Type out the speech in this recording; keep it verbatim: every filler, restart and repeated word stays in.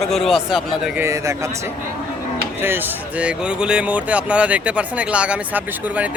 গরু আছে, আপনাদেরকে দেখাচ্ছি। ফ্রেশ যে গরুগুলি এই মুহূর্তে আপনারা দেখতে পাচ্ছেন, এগুলো আগামী ছাব্বিশ কুরবানিতে।